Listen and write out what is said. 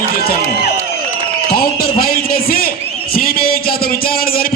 చేశాను. Counter file చేసి CBI చేత విచారణ జరిపి.